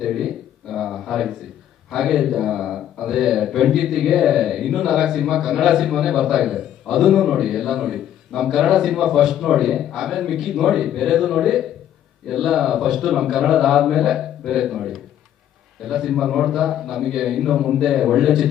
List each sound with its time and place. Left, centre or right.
0.0 s a man's voice: centre